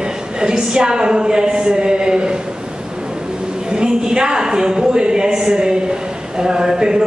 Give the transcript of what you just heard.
Rischiavano di essere dimenticati oppure di essere per